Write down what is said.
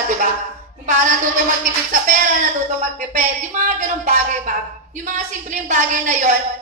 Di ba? Yung parang natuto magtipid sa pera, natuto magtipid, yung mga ganong bagay ba? Yung mga simpleng bagay na yon.